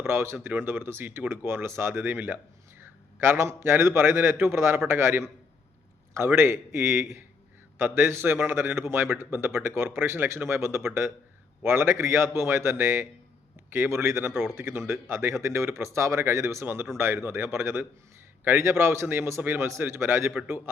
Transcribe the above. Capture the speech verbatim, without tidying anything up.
പ്രാവശ്യം തിരുവനന്തപുരത്ത് സീറ്റ് കൊടുക്കുവാനുള്ള സാധ്യതയുമില്ല. കാരണം ഞാനിത് പറയുന്നതിന് ഏറ്റവും പ്രധാനപ്പെട്ട കാര്യം, അവിടെ ഈ തദ്ദേശ സ്വയംഭരണ തെരഞ്ഞെടുപ്പുമായി ബന്ധപ്പെട്ട്, കോർപ്പറേഷൻ ഇലക്ഷനുമായി ബന്ധപ്പെട്ട് വളരെ ക്രിയാത്മകമായി തന്നെ കെ മുരളീധരൻ പ്രവർത്തിക്കുന്നുണ്ട്. അദ്ദേഹത്തിന്റെ ഒരു പ്രസ്താവന കഴിഞ്ഞ ദിവസം വന്നിട്ടുണ്ടായിരുന്നു. അദ്ദേഹം പറഞ്ഞത്, കഴിഞ്ഞ പ്രാവശ്യം നിയമസഭയിൽ മത്സരിച്ച് പരാജയപ്പെട്ടു.